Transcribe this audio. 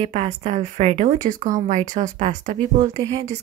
ये pasta alfredo, जिसको हम white sauce pasta भी बोलते हैं, जिस